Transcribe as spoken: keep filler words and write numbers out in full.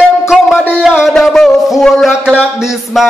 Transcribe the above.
Them come at the yard about four o'clock this morning.